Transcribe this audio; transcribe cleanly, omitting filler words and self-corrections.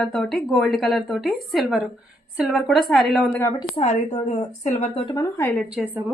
తోటి gold colour తోటి silver కూడా శారీలో ఉంది కాబట్టి శారీతో సిల్వర్ తోటి మనం హైలైట్ చేసాము.